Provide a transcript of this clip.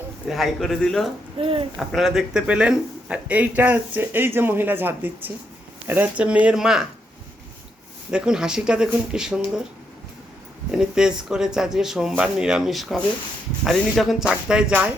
High করে দিল, আপনারা দেখতে পেলেন। আর এইটা হচ্ছে এই যে মহিলা ঝাড় দিচ্ছে, এটা হচ্ছে মেয়ের মা। দেখুন হাসিটা দেখুন কি সুন্দর। ইনি তেজ করেছে, আজকে সোমবার নিরামিষ খাবে। আর ইনি যখন চাকদায় যায়।